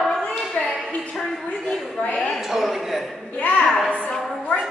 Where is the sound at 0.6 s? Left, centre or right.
Left.